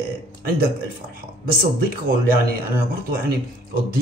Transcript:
عندك الفرحة، بس الضيق يعني أنا برضو يعني الضيق.